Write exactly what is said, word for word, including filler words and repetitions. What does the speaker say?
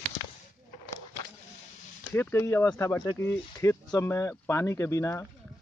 खेत के ई अवस्था बाटे कि खेत सब में पानी के बिना।